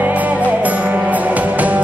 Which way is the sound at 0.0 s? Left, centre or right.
Right.